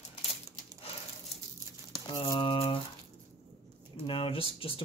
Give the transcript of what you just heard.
No, just